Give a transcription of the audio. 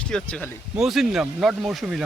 হচ্ছে খালি। Mawsynram, not Mousumi.